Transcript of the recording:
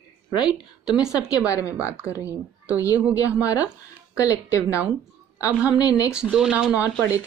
Right. तो मैं सबके बारे में बात कर रही हूँ। तो ये हो गया हमारा कलेक्टिव नाउन। अब हमने नेक्स्ट दो नाउन और पढ़े।